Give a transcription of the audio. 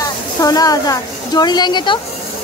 16,000। जोड़ी लेंगे तो?